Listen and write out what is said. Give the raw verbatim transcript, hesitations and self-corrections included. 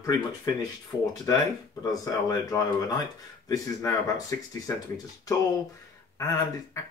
Pretty much finished for today, but as I say, I'll let it dry overnight. This is now about sixty centimeters tall, and it's